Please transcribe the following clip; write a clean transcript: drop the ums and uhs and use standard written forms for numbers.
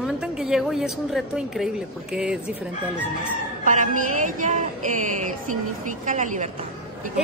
Momento en que llego y es un reto increíble porque es diferente a los demás. Para mí ella significa la libertad.